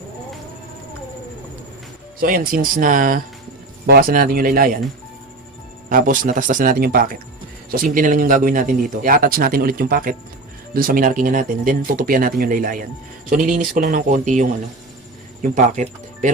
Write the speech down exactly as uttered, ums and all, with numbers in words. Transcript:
So ayan, since na bawasan na natin yung laylayan, tapos natastas na natin yung pocket. So simple na lang yung gagawin natin dito. I-attach natin ulit yung pocket dun sa minarkingan natin, then tutupian natin yung laylayan. So nilinis ko lang ng konti yung ano, yung pocket. Pero